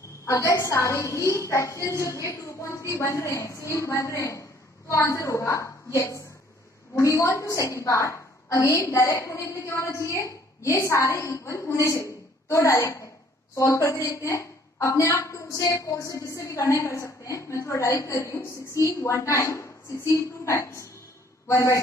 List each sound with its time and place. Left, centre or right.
0.2 s a woman's voice: left